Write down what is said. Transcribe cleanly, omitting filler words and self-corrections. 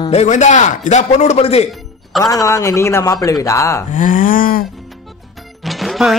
டேய் கோவிந்தா, இதான் பொண்ணு வீடு பழுது. வாங்க வாங்க, நீங்க தான் மாப்பிள்ளை வீடா?